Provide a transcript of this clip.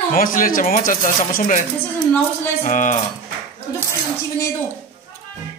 Mama sile, mama chamach som le. Nau sile. Etu ꯅꯝꯊꯤꯕꯅꯦ ꯑꯗꯣ.